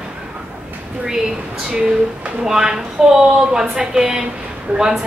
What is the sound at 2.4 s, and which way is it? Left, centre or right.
A woman's voice, centre.